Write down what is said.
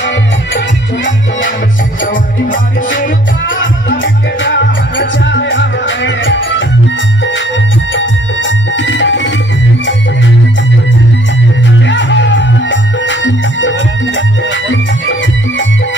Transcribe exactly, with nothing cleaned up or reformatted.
है। जन्म जन्म से सवारी मारी सुरता अब के ब्याह रचाया है।